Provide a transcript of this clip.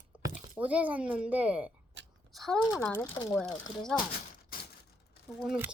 어제 샀는데 촬영을 안 했던 거예요. 그래서 이거는.